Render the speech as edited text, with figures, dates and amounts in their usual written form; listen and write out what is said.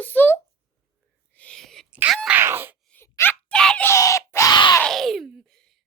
쏘? 악마! 악테리 빔!